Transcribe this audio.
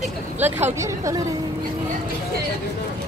Look how beautiful it is.